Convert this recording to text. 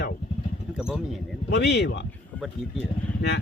มันก็บ่มีเนี่ย บ่มีบ่ ก็บ่ติดนี่ล่ะ เนี่ย